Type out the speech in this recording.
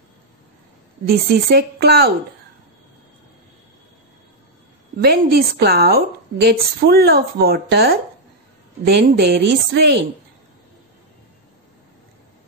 This is a cloud. When this cloud gets full of water, then there is rain.